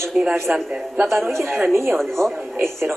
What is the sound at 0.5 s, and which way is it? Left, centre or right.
Speech, right.